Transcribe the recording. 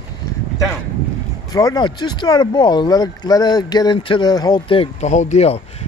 Down. Throw no, just throw the ball and let her get into the whole thing, the whole deal.